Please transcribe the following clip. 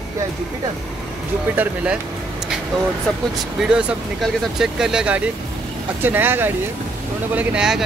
क्या है, जुपिटर मिला है। तो सब कुछ वीडियो सब निकल के सब चेक कर लिया गाड़ी, अच्छा नया गाड़ी है। तो उन्होंने बोला कि नया।